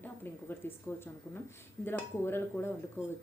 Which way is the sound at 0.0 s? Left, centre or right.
Left.